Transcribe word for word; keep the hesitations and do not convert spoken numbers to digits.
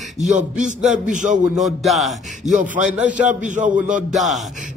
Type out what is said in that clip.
Your business vision will not die. Your financial vision will not die.